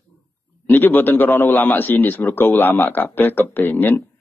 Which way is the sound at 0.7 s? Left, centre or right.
Left.